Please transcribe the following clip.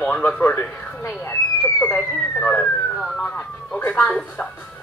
Maun Vrat for a day. नहीं यार, चुप तो बैठ ही नहीं सकती। Not happening. No, not happening. Okay, Can't stop.